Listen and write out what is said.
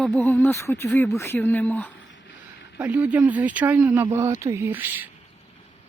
Богу, в нас хоч вибухів нема, а людям, звичайно, набагато гірше.